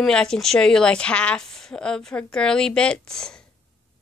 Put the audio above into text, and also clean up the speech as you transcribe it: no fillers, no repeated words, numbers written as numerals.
I can show you like half of her girly bits.